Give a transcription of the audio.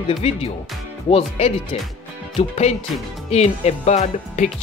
The video was edited to paint him in a bad picture.